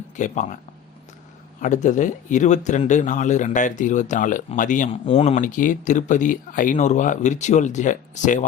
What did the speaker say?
கேட்பாங்க. அடுத்தது 22/4/2024 மதியம் 3 மணிக்கு திருப்பதி 500 ரூபா விர்ச்சுவல் சேவா.